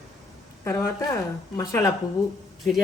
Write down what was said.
తర్వాత మసాలా పువ్వు, బిర్యానీ.